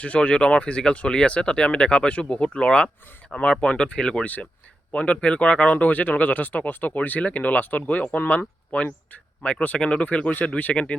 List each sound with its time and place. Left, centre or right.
0.0 s speech: left
9.4 s speech: left